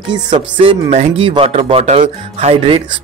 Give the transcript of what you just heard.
की सबसे महंगी water bottle hydrate.